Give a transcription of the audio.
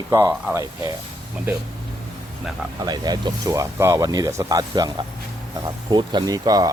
ก็อะไรแท้เหมือนเดิม นะครับอะไรแท้จบชัวร์ก็วันนี้เดี๋ยวสตาร์ทเครื่องละนะครับครูซคันนี้ก็